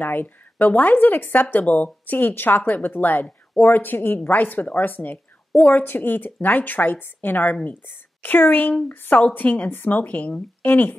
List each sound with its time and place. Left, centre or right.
0.0 s a woman's voice: left